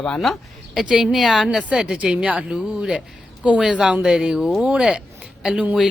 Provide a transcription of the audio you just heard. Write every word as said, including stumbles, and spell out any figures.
ပါနော်အကြိမ်နှစ်ရာနှစ်ဆယ့်တစ်ကြိမ်မြောက်အလှူတဲ့ကိုယ်ဝန်ဆောင်တွေကိုတဲ့အလှူငွေ။